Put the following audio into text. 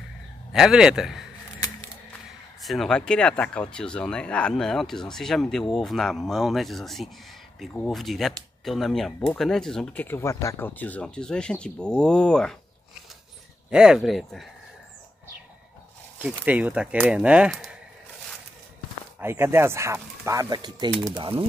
É, Breta? Você não vai querer atacar o tiozão, né? Ah, não, tiozão, você já me deu ovo na mão, né, tiozão? Assim, pegou o ovo direto, deu na minha boca, né, tiozão? Por que que eu vou atacar o tiozão? O tiozão é gente boa. É, Breta? O que que Teiu tá querendo, né? Aí cadê as rabadas que Teiu dá? Não.